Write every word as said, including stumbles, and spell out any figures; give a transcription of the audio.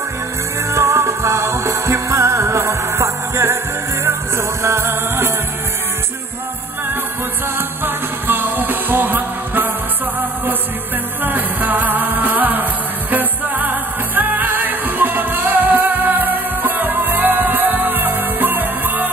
ลองเขาที่มาหลอกฟังแย่ก็เลี้ยวโซนา ชื่อพังแล้วก็จากมันเมาโอหักตาสร้างก็สิเป็นไรตา แต่สร้างไอ้หัว